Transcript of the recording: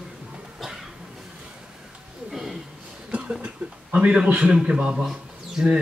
अमीर मुस्लिम के बाबा जिन्हें।